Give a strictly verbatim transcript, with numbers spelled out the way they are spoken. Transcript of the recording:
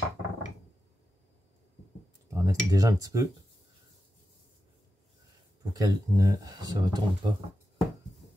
Je vais en mettre déjà un petit peu pour qu'elle ne se retourne pas.